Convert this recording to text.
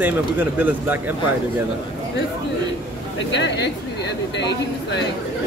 Same, if we're gonna build this black empire together. That's good. A guy asked me the other day, he was like,